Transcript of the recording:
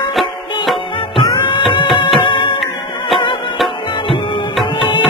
बेवफा।